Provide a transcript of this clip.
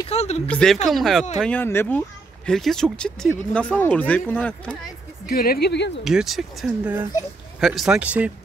Kaldırın. Zevk alın hayattan ya, ne bu? Herkes çok ciddi. Bu nasıl olur zevk bunun hayattan? Görev gibi geziyor. Gerçekten de. Sanki şey.